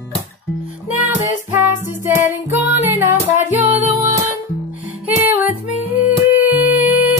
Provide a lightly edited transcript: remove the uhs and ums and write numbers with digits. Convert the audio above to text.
Now this past is dead and gone, and I'm glad you're the one here with me.